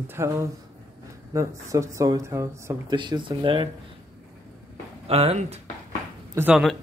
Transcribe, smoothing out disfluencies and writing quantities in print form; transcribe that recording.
Towels, no, so sorry, towels, some dishes in there, and it's on.